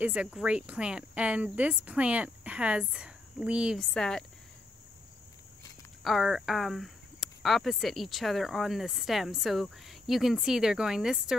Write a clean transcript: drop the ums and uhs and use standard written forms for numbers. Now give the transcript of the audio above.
Is a great plant, and this plant has leaves that are opposite each other on the stem. So you can see they're going this